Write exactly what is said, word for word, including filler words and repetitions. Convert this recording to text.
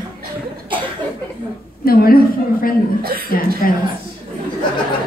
No, we're not. We're friends. Yeah, friends.